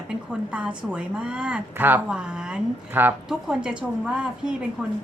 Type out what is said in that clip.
เป็นคนตาสวยมาก ครับ ตาหวาน ครับ ทุกคนจะชมว่าพี่เป็นคน